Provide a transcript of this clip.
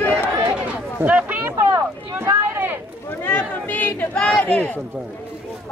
The people united will never be divided. Sometimes.